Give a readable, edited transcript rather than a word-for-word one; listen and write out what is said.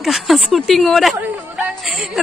का शूटिंग हो रहा है।